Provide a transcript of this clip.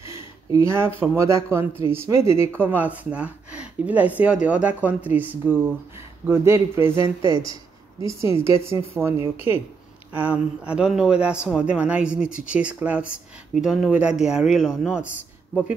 We have from other countries. Maybe they come out now. E be like say all the other countries go dey represented. This thing is getting funny, okay? I don't know whether some of them are now using it to chase clouds. We don't know whether they are real or not. But people.